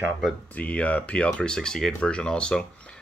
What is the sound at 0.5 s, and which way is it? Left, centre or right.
Speech, left.